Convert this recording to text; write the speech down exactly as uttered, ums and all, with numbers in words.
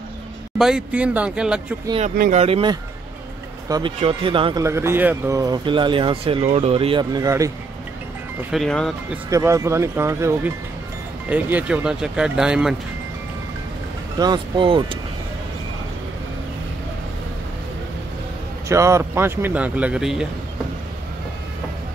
भाई तीन दांकें लग चुकी हैं अपनी गाड़ी में, तो अभी चौथी दांक लग रही है। तो फिलहाल यहाँ से लोड हो रही है अपनी गाड़ी, तो फिर यहाँ इसके बाद पता नहीं कहाँ से होगी। एक ये चौदह चक्का है डायमंड ट्रांसपोर्ट, चार पांचवी दांक लग रही है।